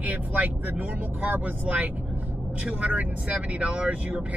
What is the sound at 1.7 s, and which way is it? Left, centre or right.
Speech, centre.